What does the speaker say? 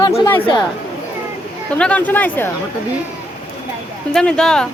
কোন সময় আইছো তোমরা? কোন সময় আইছো? তুমি দাও।